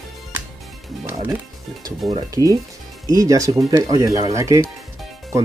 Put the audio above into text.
Vale, esto por aquí. Y ya se cumple. Oye, la verdad que con